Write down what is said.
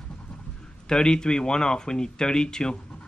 33, one off. We need 32.